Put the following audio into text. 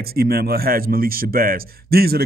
Imam Al-Hajj Malik Shabazz. These are the